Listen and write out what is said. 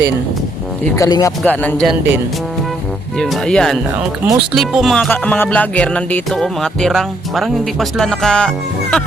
Din. Yung Kalingap Ga nandyan din. Yung, ayan, mostly po mga vlogger nandito oh, mga tirang. Parang hindi pa sila naka.